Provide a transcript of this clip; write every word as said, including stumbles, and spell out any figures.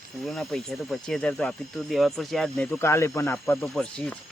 પૂરોના પૈસા તો પચીસ હજાર તો આપી જ તો દેવા પડશે, આજ નહીં તો કાલે પણ આપવા તો પડશે જ.